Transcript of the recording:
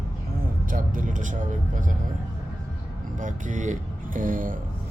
হ্যাঁ, চাপ দিলে এটা স্বাভাবিক ব্যথা হয়। বাকি।